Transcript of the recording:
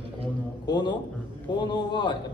効能。効能。効能は。